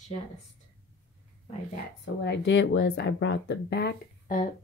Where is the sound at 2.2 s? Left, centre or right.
Left.